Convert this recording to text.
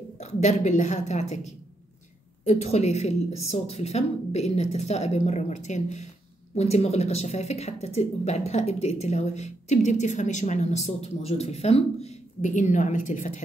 درب اللهاة تاعتك، ادخلي في الصوت في الفم بإن تثاءبي مرة مرتين وانت مغلقة شفايفك، حتى بعدها ابدأي التلاوة، تبدي بتفهمي شو معنى ان الصوت موجود في الفم بإنه عملتي الفتحة.